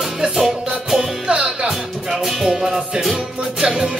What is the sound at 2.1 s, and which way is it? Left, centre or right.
Music, centre.